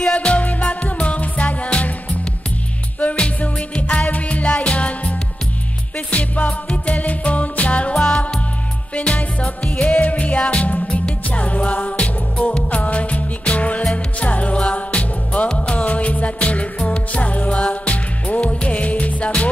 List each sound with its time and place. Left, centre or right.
0.0 s music: left
3.0 s music: left